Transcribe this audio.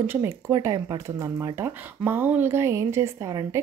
కొంచెం ఎక్కువ టైం పడుతుందన్నమాట. మామూలుగా ఏం చేస్తారంటే.